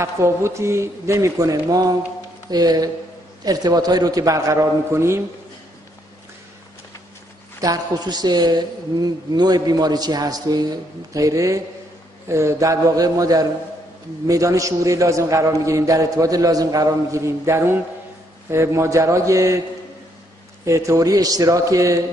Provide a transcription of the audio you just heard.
تفاوتی نمی‌کنه. ما ارتباط رو که برقرار می‌کنیم در خصوص نوع بیماری چی هست و غیره، در واقع ما در میدان شعوری لازم قرار می‌گیریم، در ارتباط لازم قرار می‌گیریم، در اون ماجرای تئوری اشتراک.